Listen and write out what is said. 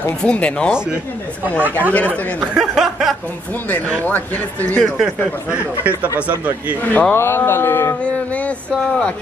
Confunde, ¿no? Sí. Es como de que a quién estoy viendo. Confunde, ¿no? ¿A quién estoy viendo? ¿Qué está pasando? ¿Qué está pasando aquí? Oh, ándale. Miren eso.